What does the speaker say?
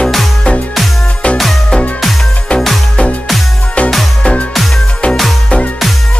(no speech)